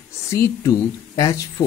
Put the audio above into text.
C2H4.